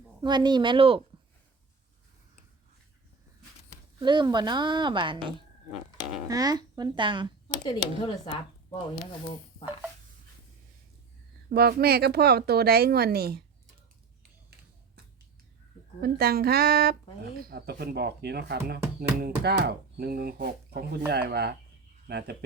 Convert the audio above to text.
งวดนี้แม่ลูก ลืมบ่น้อบานนี่ฮะคุณตัง เขาจะเล่นโทรศัพท์เว้าหยังก็บ่ปาก บอกแม่กับพ่อตัวใดงวดนี้คุณตังครับ ไป เอาตัวเพิ่นบอกนี้เนาะครับเนาะ119 116ของคุณยายว่า น่าจะ